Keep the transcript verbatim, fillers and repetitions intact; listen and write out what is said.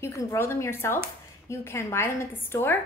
You can grow them yourself. You can buy them at the store.